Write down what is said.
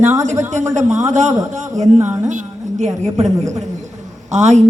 ജനാധിപത്യങ്ങളുടെ മാതാവ് എന്നാണ് ഇന്ത്യ അറിയപ്പെടുന്നത്. ആ.